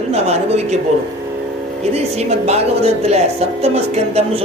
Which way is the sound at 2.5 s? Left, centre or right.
Right.